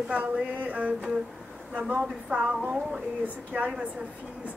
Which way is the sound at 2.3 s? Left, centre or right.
Right.